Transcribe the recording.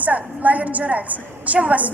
Лагерь Джерельце. Чем вас